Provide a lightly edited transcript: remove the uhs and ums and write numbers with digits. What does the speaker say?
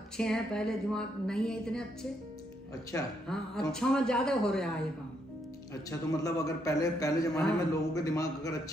अच्छे हैं, पहले दिमाग नहीं है इतने अच्छे। अच्छा। हाँ, अच्छों में ज्यादा हो रहा है ये काम। अच्छा, तो मतलब अगर पहले पहले जमाने में लोगों के दिमाग अगर अच्छे।